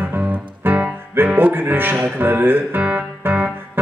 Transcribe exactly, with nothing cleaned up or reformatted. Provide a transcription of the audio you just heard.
Ve o günün şarkıları.